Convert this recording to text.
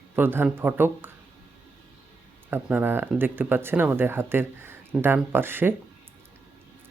প্রধান ফটক আপনারা দেখতে পাচ্ছেন আমাদের হাতের ডান পাশে।